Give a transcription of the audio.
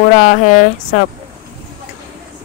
रहा है सब।